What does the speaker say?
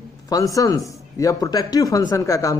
Functions या protective function का काम।